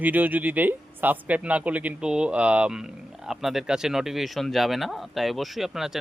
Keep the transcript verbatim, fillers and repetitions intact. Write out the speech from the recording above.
Video যদি দেই, subscribe না করলে কিন্তু আপনাদের কাছে নোটিফিকেশন যাবে না, তাই অবশ্যই আপনারা।